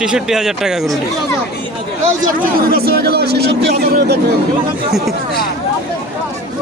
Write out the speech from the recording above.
66,000 টাকা গরুটি। এই যে একটা গরু বেচা হয়ে গেল 66,000 দেখেন।